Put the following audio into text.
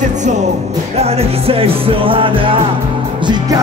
Něco a nechceš se hádá. Říká.